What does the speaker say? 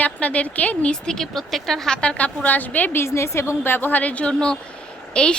আপনাদেরকে নিচ থেকে প্রত্যেকটার হাতার কাপড় আসবে। বিজনেস এবং ব্যবহারের জন্য এই।